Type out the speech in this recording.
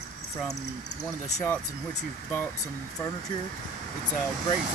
from one of the shops in which you've bought some furniture. It's great.